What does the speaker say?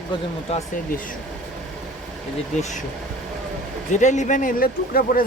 গজের মতো আছে, 150। এই যে 150, যেটাই নেবেন এগুলো টুকরা পড়ে।